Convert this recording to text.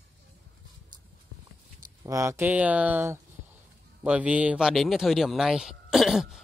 Và cái bởi vì và đến cái thời điểm này.